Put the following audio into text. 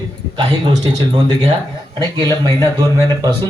काही गोष्टीची नोंद घ्या आणि गेल्या महिना 2 महिन्यापासून.